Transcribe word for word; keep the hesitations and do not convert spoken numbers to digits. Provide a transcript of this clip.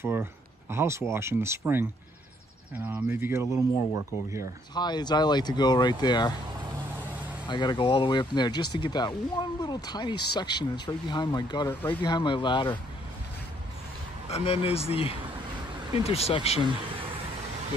For a house wash in the spring, and uh, maybe get a little more work over here. As high as I like to go right there. I gotta go all the way up in there just to get that one little tiny section that's right behind my gutter, right behind my ladder. And then there's the intersection.